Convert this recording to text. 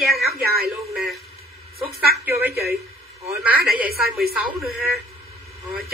Giang áo dài luôn nè. Xuất sắc chưa mấy chị? Ôi má để vậy size 16 nữa ha. Ôi.